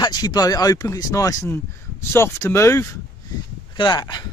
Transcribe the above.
Actually blow it open, it's nice and soft to move. Look at that.